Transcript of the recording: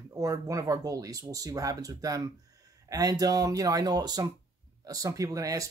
Or one of our goalies. We'll see what happens with them. And, you know, I know some people are going to ask